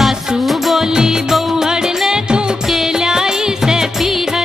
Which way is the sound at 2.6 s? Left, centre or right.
Centre.